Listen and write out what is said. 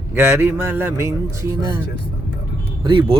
గరిమల మించిన.